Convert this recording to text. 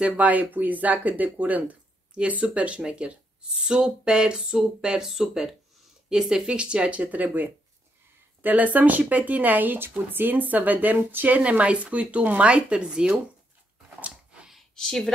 Se va epuiza cât de curând. E super șmecher. Super, super, super. Este fix ceea ce trebuie. Te lăsăm și pe tine aici puțin să vedem ce ne mai spui tu mai târziu. Și vreau